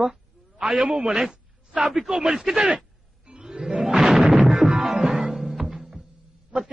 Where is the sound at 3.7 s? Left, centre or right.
Centre.